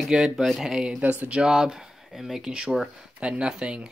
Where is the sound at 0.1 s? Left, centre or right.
Centre.